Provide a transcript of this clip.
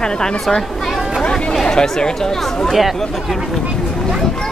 Kind of dinosaur? Triceratops? Yeah.